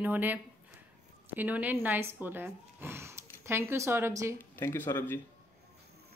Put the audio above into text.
इन्होंने नाइस बोला है। Thank you Saurabh ji. Thank you Saurabh ji.